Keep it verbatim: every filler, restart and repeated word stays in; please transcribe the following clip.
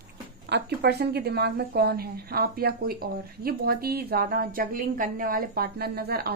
आपके पर्सन के दिमाग में कौन है, आप या कोई और। ये बहुत ही ज्यादा जगलिंग करने वाले पार्टनर नजर आ।